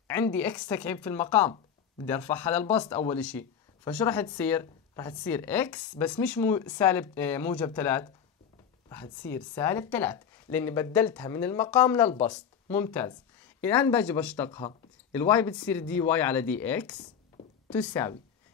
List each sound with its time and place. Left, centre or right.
0.1 s speech: centre